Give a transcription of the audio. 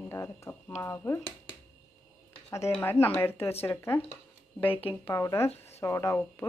2வது கப் மாவு. அதே மாதிரி நம்ம எடுத்து வச்சுருக்க baking powder, soda உப்பு.